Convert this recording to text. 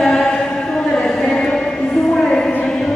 Palabras son de respeto y sumo agradecimiento.